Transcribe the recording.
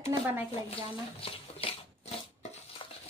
बनाए के लग जाना।